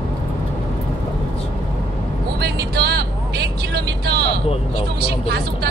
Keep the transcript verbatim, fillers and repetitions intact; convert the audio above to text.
오백 미터 앞 백 킬로미터 안 도와준다고 이동식 과속.